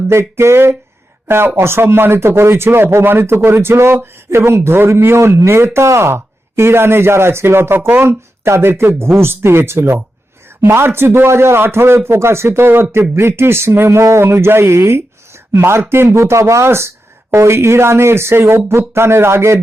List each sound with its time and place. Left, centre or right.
0.1 s speech: right
8.0 s speech: right
14.3 s speech: right